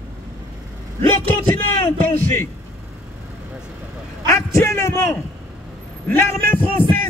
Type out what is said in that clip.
Le continent est en danger. Actuellement, l'armée française